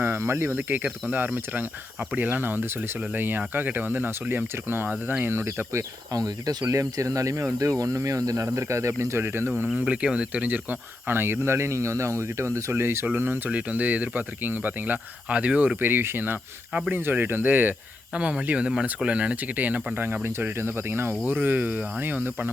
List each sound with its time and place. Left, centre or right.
0.0 s speech: right
0.5 s speech: right
6.1 s speech: right
6.7 s speech: right
9.8 s speech: centre; by 12.8 s right
12.8 s speech: right
13.5 s speech: right
15.3 s speech: centre
15.8 s speech: right
20.2 s speech: right
21.2 s speech: right